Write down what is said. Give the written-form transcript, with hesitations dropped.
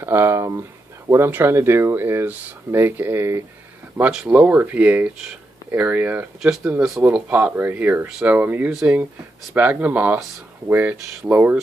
What I'm trying to do is make a much lower pH area just in this little pot right here. So I'm using sphagnum moss, which lowers